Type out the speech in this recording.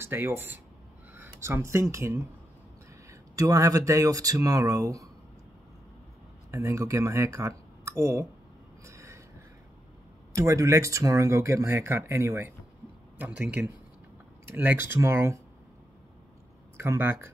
Day off. So I'm thinking, do I have a day off tomorrow and then go get my hair cut? Or do I do legs tomorrow and go get my hair cut anyway? I'm thinking legs tomorrow, come back.